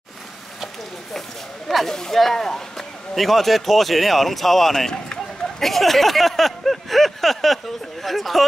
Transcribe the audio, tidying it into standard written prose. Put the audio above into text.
你看这拖鞋了，拢臭啊呢。拖。